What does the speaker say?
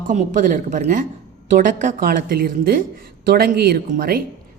பக்கம் 30 இருக்கு பாருங்கள். தொடக்க காலத்திலிருந்து தொடங்கி இருக்கும் வரை.